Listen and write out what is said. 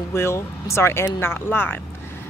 And not lie.